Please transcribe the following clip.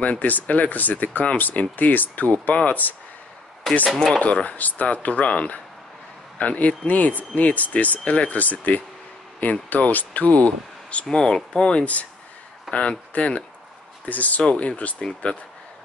When this electricity comes in these two parts, this motor starts to run, and it needs this electricity in those two small points. And then this is so interesting that